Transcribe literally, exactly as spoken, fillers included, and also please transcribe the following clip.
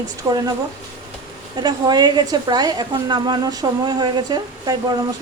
Mixed করে নেব। এটা হয়ে গেছে প্রায়, এখন নামানোর সময় হয়ে গেছে, তাই গরম মশলা।